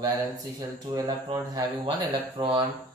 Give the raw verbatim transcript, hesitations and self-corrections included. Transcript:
Valence shell two electron having one electron.